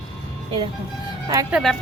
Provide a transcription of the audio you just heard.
এই দেখো, আর একটা ব্যাপার।